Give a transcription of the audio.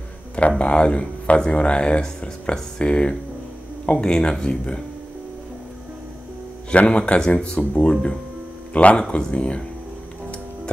Trabalham, fazem hora extras para ser alguém na vida. Já numa casinha de subúrbio, lá na cozinha.